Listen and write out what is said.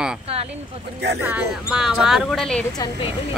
ఖాళీ పొద్దున్న మా వారు కూడా లేడు, చనిపోయాడు.